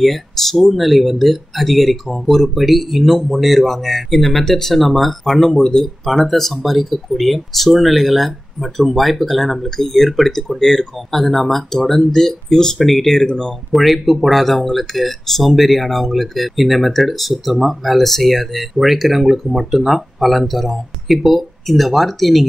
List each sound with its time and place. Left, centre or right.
0.0 s speech: centre
13.7 s speech: centre